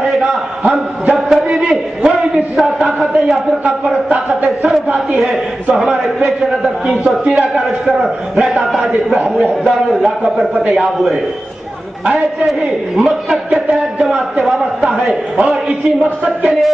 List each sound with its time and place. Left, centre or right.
0.0 s a sound: centre
1.1 s a man's voice: centre
3.6 s speech: centre
4.3 s a man's voice: centre
12.4 s a man's voice: centre